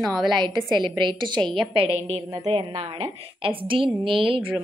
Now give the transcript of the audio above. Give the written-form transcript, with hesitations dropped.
നോവലായിട്ട് celebrate ചെയ്യപ്പെടേണ്ടിയിരുന്നത് എന്നാണ് SD Nail.